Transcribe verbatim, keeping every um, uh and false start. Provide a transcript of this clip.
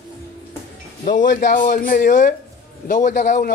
Dos vueltas hago del medio, ¿eh? Dos vueltas cada uno.